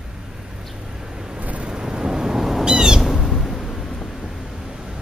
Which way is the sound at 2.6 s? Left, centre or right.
Centre.